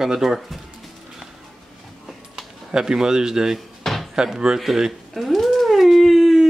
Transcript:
On the door. Happy Mother's Day. Happy birthday. Ooh.